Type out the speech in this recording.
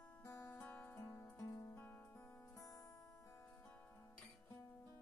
(no speech)